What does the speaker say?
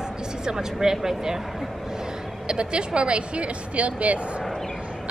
You see so much red right there. But this row right here is filled with